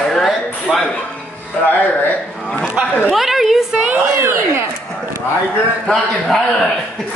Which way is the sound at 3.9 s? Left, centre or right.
Right.